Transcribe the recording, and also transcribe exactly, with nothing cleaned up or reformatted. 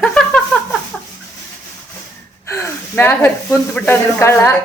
ಮ್ಯಾಗ ಹತ್ತಿ ಕುಂತ್ ಬಿಟ್ಟನ್ರಿ ಕಳ್ಳ.